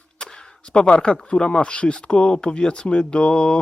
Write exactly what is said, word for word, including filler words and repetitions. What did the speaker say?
Spawarka, która ma wszystko, powiedzmy, do.